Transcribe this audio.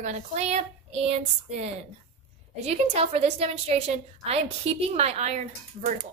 We're going to clamp and spin. As you can tell for this demonstration, I am keeping my iron vertical.